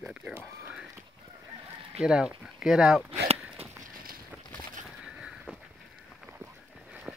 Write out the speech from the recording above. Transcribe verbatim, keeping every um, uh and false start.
Good girl. Get out. Get out.